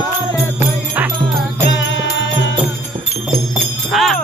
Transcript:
हाँ।